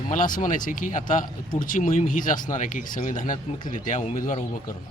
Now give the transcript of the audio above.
मला असं म्हणायचं आहे की आता पुढची मोहीम हीच असणार आहे की संविधानात्मकरित्या उमेदवार उभं करणं.